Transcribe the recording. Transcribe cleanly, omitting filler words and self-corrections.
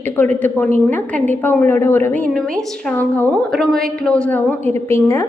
விட்டு கொடுத்து போனீங்கன்னா கண்டிப்பாக உங்களோட உறவு இன்னுமே ஸ்ட்ராங்காகவும் ரொம்பவே க்ளோஸாகவும் இருப்பீங்க.